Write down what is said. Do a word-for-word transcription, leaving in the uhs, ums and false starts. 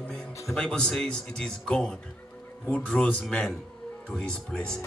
The Bible says it is God who draws men to his places.